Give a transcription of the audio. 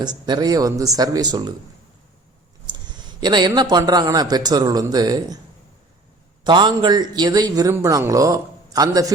நிறைய வந்து சர்வே சொல்லுது. ஏன்னா என்ன பண்ணுறாங்கன்னா, பெற்றோர்கள் வந்து தாங்கள் எதை விரும்பினாங்களோ அந்த